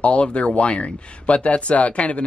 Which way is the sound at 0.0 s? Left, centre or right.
Left.